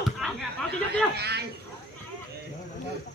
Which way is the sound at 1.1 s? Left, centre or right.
Right.